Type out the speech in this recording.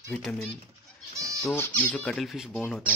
Vitamin. तो ये जो cuttle fish bone होता है।